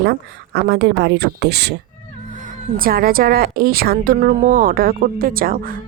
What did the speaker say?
আমাদের বাড়ির উদ্দেশ্যে। যারা যারা এই শান্তনুর মোয়া অর্ডার করতে চাও,